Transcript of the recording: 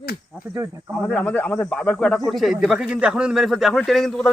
এত জোরে ধাক্কা আমাদের বারবার করে অ্যাটাক করছে। এই দেবাকে কিন্তু এখনো মেরে ফেলতে, এখনো টেনে কিন্তু কোথাও।